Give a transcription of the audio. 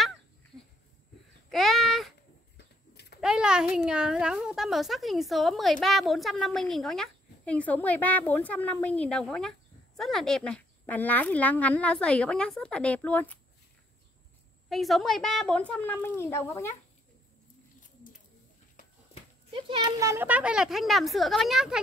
Cái đây là hình dáng hương tam bảo sắc hình số 13 450.000 các bác nhá. Hình số 13 450.000 đồng các bác nhá. Rất là đẹp này. Bản lá thì lá ngắn lá dày các bác nhá, rất là đẹp luôn. Hình số 13 450.000 đồng các bác nhá. Tiếp theo em lên các bác đây là thanh đàm sữa các bác nhá. Thanh